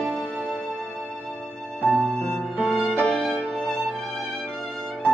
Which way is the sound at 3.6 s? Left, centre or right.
Centre.